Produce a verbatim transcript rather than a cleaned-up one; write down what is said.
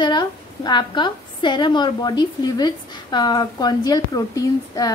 तरह आपका सेरम और body fluids, congeal protein.